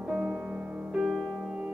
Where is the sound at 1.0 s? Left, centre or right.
Centre.